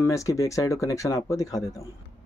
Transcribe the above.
मैं इसकी back side connection आपको दिखा देता हूँ।